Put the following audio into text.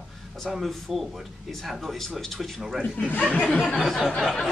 As I move forward, his hand, look, it's twitching already.